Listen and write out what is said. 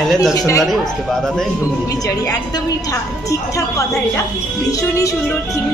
पहले दर्शनदारी, उसके बाद आते हैं ঘুগনি। একদমই ঠিকঠাক কথা, এটা ভীষণই সুন্দর থিম।